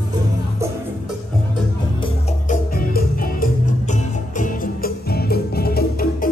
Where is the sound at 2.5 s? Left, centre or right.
Left.